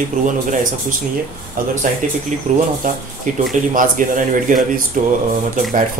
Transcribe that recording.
Proven वगैरह ऐसा कुछ नहीं है। अगर साइंटिफिकली प्रूवन होता कि totally mass gainer and weight gainer is मतलब बैड।